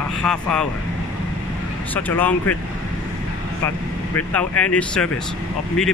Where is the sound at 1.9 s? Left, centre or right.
Centre.